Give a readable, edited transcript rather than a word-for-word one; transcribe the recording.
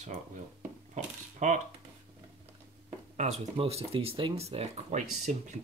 So we'll pop this apart. As with most of these things, they're quite simply